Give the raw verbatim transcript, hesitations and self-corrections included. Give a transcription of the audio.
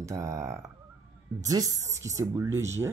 Ta dis ki se boule de jiyè.